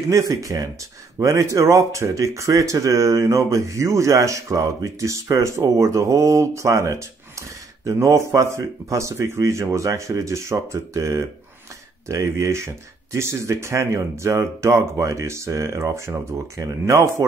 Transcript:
Significant. When it erupted, it created a huge ash cloud which dispersed over the whole planet. The North Pacific region was actually disrupted, the aviation. This is the canyon dug by this eruption of the volcano. Now for